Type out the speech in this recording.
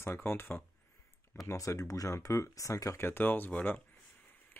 Enfin, maintenant ça a dû bouger un peu. 5h14, voilà.